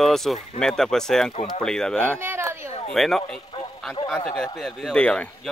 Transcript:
Todas sus metas pues sean cumplidas, ¿verdad? Primero Dios. Bueno. Antes que despida el video, dígame. Yo